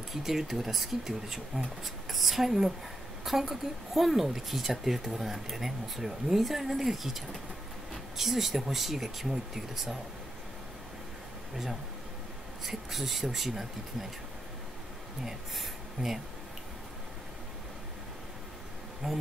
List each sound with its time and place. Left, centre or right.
0.1 s a woman's voice: centre
12.6 s a woman's voice: centre
19.0 s a woman's voice: centre